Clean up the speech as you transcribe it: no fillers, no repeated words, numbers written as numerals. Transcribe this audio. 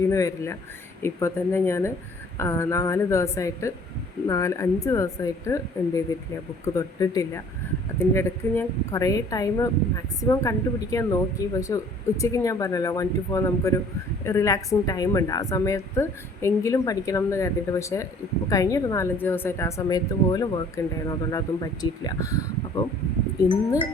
വരില്ല. ഇപ്പോൾ തന്നെ ഞാൻ 4 ദിവസമായിട്ട്, 4-5 ദിവസമായിട്ട് എന്ത് ചെയ്തിട്ടില്ല, ബുക്ക് തൊട്ടിട്ടില്ല. അതിന്റെ ഇടയ്ക്ക് ഞാൻ കുറേ ടൈം മാക്സിമം കണ്ടുപിടിക്കാൻ നോക്കി. പക്ഷേ ഉച്ചയ്ക്ക് ഞാൻ പറഞ്ഞല്ലോ 1 to 4 നമുക്കൊരു റിലാക്സിങ് ടൈമുണ്ട്. ആ സമയത്ത് എങ്കിലും പഠിക്കണം എന്ന് കരുതിയിട്ട്, പക്ഷേ ഇപ്പോൾ കഴിഞ്ഞൊരു 4-5 ദിവസമായിട്ട് ആ സമയത്ത് പോലും വർക്ക് ഉണ്ടായിരുന്നു. അതുകൊണ്ട് അതും പറ്റിയിട്ടില്ല. അപ്പം ഇന്ന്.